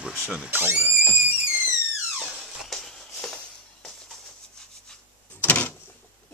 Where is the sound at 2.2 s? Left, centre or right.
Centre.